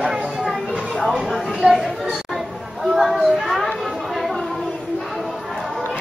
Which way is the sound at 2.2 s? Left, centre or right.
Centre.